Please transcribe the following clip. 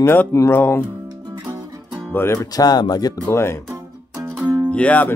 Nothing wrong, but every time I get the blame. Yeah, I've been